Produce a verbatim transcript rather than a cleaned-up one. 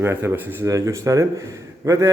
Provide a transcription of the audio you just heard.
Mərtəbəsini sizlərə göstərim. Və